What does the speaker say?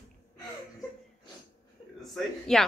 Say? Yeah.